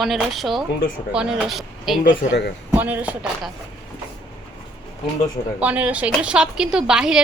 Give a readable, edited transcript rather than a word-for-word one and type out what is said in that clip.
1500, 1500 টাকা। 1500, 1500 টাকা। 1500 টাকা। 1500 টাকা। 1500। এগুলো সব কিন্তু বাহিরের।